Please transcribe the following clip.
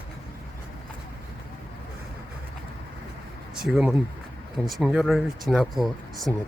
지금은 동신교를 지나고 있습니다.